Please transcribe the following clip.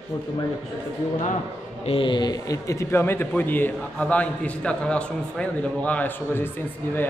Molto meglio che sul tapis roulant e ti permette poi a varie intensità attraverso un freno di lavorare su resistenze diverse.